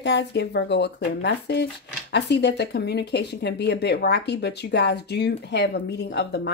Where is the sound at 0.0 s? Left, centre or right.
Left.